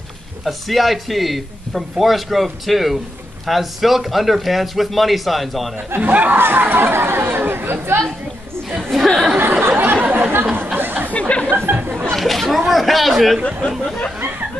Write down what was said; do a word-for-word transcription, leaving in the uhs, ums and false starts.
A C I T from Forest Grove two has silk underpants with money signs on it. Rumor has it.